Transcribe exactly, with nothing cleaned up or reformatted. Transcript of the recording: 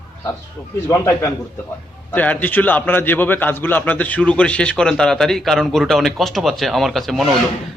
তার চব্বিশ ঘন্টায় ফ্যান ঘুরতে হয়। তো অ্যাটলিস্ট হলো আপনারা যেভাবে কাজগুলো আপনাদের শুরু করে শেষ করেন তাড়াতাড়ি, কারণ গরুটা অনেক কষ্ট পাচ্ছে আমার কাছে মনে হলো।